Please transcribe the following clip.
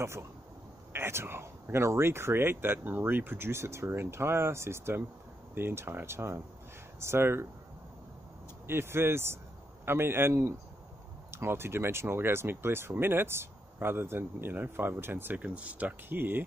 Helpful at all. We're going to recreate that and reproduce it through our entire system the entire time. So if there's, I mean, and multi-dimensional orgasmic bliss for minutes rather than, you know, 5 or 10 seconds stuck here.